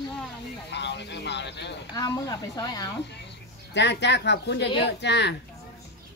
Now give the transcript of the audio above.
เอามึงเอาไปซอยเอา จ้า จ้า ขอบคุณเยอะๆ จ้า